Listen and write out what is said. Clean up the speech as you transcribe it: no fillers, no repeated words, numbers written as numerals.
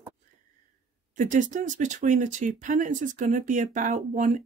The distance between the two pennants is going to be about 1